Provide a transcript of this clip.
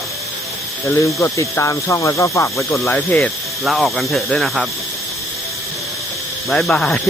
อย่าลืมกดติดตามช่องแล้วก็ฝากไปกดไลค์เพจลาออกกันเถอะด้วยนะครับ บ๊ายบาย